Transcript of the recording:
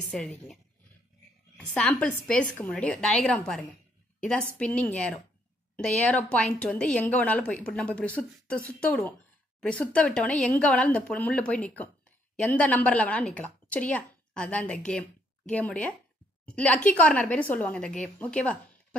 எழுதிக்கிங்க. Sample ஸ்பேஸ்க்கு முன்னாடி diagram பாருங்கள். இதான் ஸ்பின்னிங் ஏரோ. இந்த ஏரோ பாயிண்ட் வந்து எங்கே வேணாலும் போய் இப்படி நம்ம இப்படி சுத்த சுத்த விடுவோம். இப்படி சுத்த விட்டோடனே எங்கே வேணாலும் இந்த முள்ளு போய் நிற்கும். எந்த நம்பரில் வேணாலும் நிற்கலாம். சரியா? அதுதான் இந்த கேமுடைய லக்கி கார்னர் பேர் சொல்லுவாங்க இந்த கேம். ஓகேவா? இப்போ.